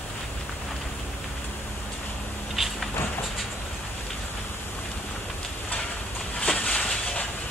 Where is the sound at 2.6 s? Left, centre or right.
Centre.